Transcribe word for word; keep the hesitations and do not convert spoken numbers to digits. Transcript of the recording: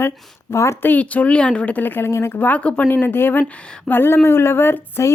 வார்த்தையை சொல்லி ஆண்டவரிடத்தில் கேளுங்க. எனக்கு வாக்கு பண்ணின தேவன் வல்லமை உள்ளவர், செய்.